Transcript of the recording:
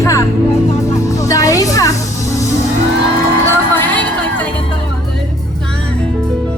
ค่ะ ใจค่ะ เราคอยให้กำลังใจกันตลอดเลย ใช่